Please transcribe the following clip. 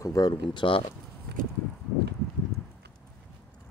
Convertible top.